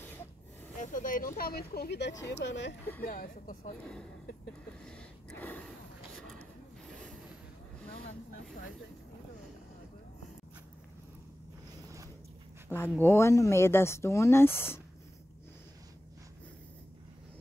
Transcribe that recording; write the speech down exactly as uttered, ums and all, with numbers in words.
Essa daí não tá muito convidativa, né? Não, essa tá só linda. Não, mas nos lençóis é incrível a água. Lagoa no meio das dunas.